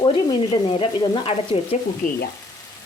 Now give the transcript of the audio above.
1 minute നേരം ഇതൊന്ന് അടച്ചു വെച്ച് കുക്ക് ചെയ്യാം.